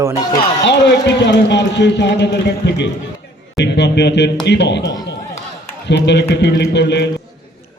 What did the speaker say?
অনেকে। আরো একটি চারের মার সেই শাহাদাতের ব্যাট থেকে। তিন প্রান্তে আছেন ইমন, সুন্দর একটি ফিল্ডিং করলেন।